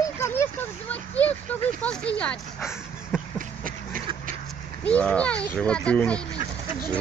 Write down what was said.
Конечно, в животе, чтобы пожрать. Да, Меня их надо животы у них. кормить, чтобы.